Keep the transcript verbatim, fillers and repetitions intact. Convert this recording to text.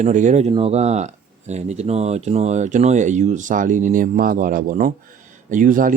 ကျွန်တော်တကယ်တော့ကျွန်တော်ကအဲကျွန်တော်ကျွန်တော်ကျွန်တော်ရဲ့အယူအဆလေးနည်းနည်းမှားသွားတာပေါ့နော်အယူအဆလေး။